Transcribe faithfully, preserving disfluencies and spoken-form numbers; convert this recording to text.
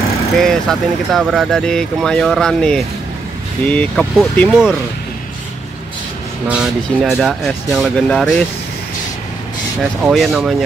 Oke, saat ini kita berada di Kemayoran nih, di Kepuk Timur. Nah, di sini ada es yang legendaris, es Oyen namanya.